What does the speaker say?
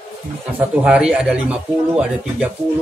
Nah, satu hari ada 50, ada 30.